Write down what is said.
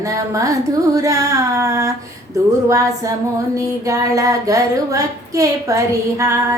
ಮಧುರ. ದೂರ್ವಾಸ ಮುನಿಗಳ ಗರ್ವಕ್ಕೆ ಪರಿಹಾರ.